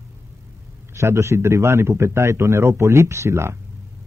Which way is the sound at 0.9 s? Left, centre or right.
Right.